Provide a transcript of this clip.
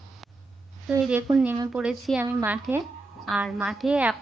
তো এই দেখুন নেমে পড়েছি আমি মাঠে। আর মাঠে।